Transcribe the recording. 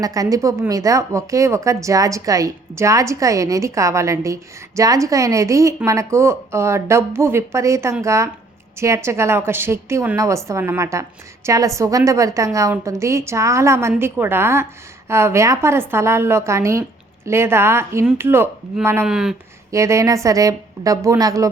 కందిపప్పు మీద ఒకే ఒక జాజికాయ అనేది కావాలండి. జాజికాయ అనేది మనకు డబ్బు విపరీతంగా చేర్చగల ఒక శక్తి ఉన్న వస్తువు అన్నమాట. చాలా సుగంధభరితంగా ఉంటుంది. చాలామంది కూడా వ్యాపార స్థలాల్లో కానీ లేదా ఇంట్లో మనం ఏదైనా సరే డబ్బు నగలు.